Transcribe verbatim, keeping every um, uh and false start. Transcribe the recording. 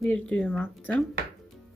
Bir düğüm attım.